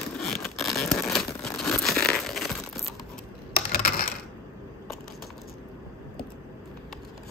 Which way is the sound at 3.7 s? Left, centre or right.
Left.